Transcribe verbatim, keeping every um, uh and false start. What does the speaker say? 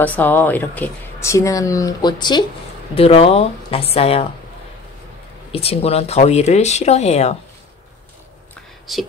이렇게 지는 꽃이 늘어났어요. 이 친구는 더위를 싫어해요.